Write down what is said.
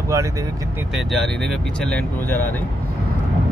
गाड़ी देखिए कितनी तेज़ जा रही है, देखिए पीछे लैंड क्रूजर आ रही।